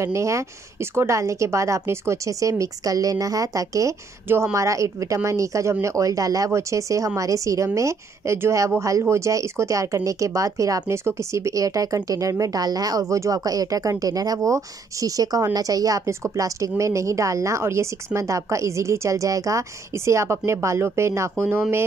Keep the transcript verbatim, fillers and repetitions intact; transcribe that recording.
करने हैं। इसको डालने के बाद आपने इसको अच्छे से मिक्स कर लेना है ताकि जो हमारा विटामिन ई का जो हमने ऑयल डाला है वो अच्छे से हमारे सीरम में जो है वो हल हो जाए। इसको तैयार करने के बाद फिर आपने इसको किसी भी air tight container में डालना है और वो जो आपका air tight container है वो शीशे का होना चाहिए, आपने इसको प्लास्टिक में नहीं डालना। और ये सिक्स मंथ आपका इजीली चल जाएगा। इसे आप अपने बालों पे, नाखूनों में।